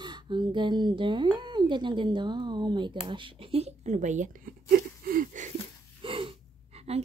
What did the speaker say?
Ang ganda. Ang ganda, ganda. Oh my gosh. Ano ba yan? Ang